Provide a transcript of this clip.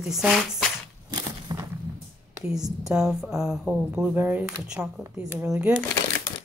Cents. These Dove whole blueberries with chocolate. These are really good.